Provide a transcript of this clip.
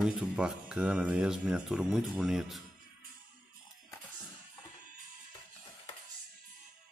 Muito bacana mesmo, miniatura muito bonita.